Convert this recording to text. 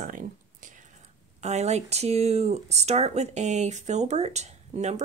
I like to start with a filbert No.